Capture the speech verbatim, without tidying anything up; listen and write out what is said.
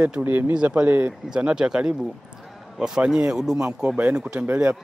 Tulihimiza pale zahanati ya karibu wafanyie huduma mkoba, yani kutembelea.